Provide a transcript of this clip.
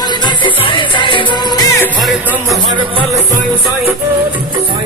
हरदम हर पल साईं साईं बोल।